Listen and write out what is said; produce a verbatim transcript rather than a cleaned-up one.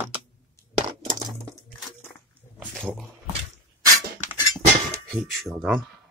Put heat shield on.